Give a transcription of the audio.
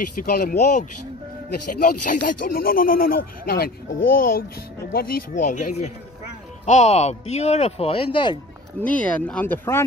Used to call them wogs. They said, no, say that, no, no, no, no, no, no. And I went, wogs? What is wogs? Oh, beautiful. Isn't that neat? And on the front.